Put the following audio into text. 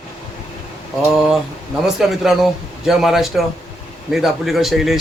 नमस्कार मित्रांनो, जय महाराष्ट्र. मी दापोलीकर शैलेश.